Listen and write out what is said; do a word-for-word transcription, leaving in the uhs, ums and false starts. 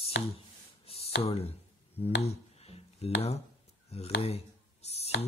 Si, Sol, Mi, La, Ré, Si.